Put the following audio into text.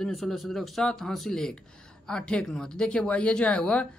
2 16 17 7 हासिल 1 8 1 9। तो देखिए बुआ ये जो है वह।